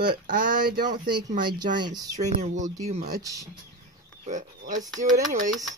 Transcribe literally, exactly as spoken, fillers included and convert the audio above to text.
But I don't think my giant strainer will do much. But let's do it anyways.